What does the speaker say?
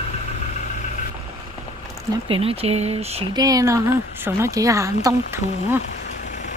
Nó bị nó chỉ xí đen nó ha, số nó chỉ hạn đông thủ.